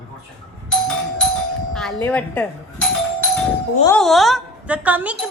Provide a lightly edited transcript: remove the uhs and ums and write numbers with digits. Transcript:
आले वाटत. हो हो, तर कमी.